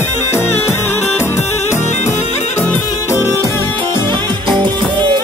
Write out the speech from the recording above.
(no speech)